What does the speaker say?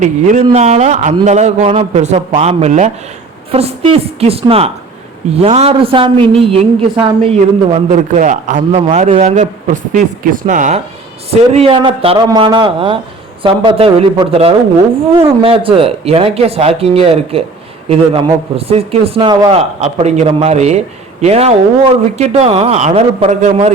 இருந்தாலும் அந்த அளவுக்கு வேணால் பெருசாக பாம்பு இல்லை. பிரசித் கிருஷ்ணா யாரு சாமி, நீ எங்கே சாமி இருந்து வந்திருக்கிற, அந்த மாதிரி தாங்க பிரசித் கிருஷ்ணா சரியான தரமான சம்பத்தை வெளிப்படுத்துகிறாரு. ஒவ்வொரு மேட்ச்சு எனக்கே ஷாக்கிங்காக இருக்குது, இது நம்ம பிரசித் கிருஷ்ணாவா அப்படிங்கிற மாதிரி. ஏன்னா ஒவ்வொரு விக்கெட்டும் அனல் பறக்கிற மாதிரி.